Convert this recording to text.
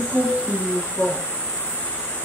Concile fort.